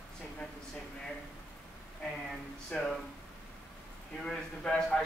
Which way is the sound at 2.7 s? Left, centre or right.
Centre.